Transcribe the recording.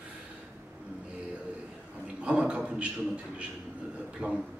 Mee a mengem Hannerkapp hunn ech do natierlech e Plang.